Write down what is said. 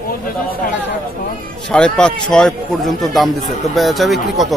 5.5-6 পর্যন্ত দাম দিছে। তো বেচা বিক্রি কত?